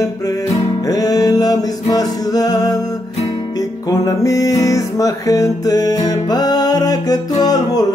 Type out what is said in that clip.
En la misma ciudad y con la misma gente, para que tú al volver.